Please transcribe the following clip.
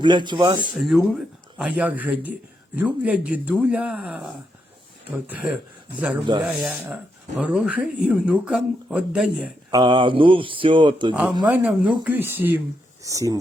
Люблять вас? А як же люблять дідуля, тут заробляє гроші і внукам віддає. А, ну все тоді. А в мене внуки сім. Сім.